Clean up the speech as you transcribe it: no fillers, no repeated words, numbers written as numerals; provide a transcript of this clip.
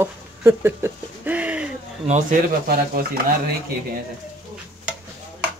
No sirve para cocinar, Ricky, fíjense.